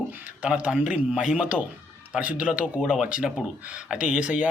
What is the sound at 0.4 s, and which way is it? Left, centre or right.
Speech, right.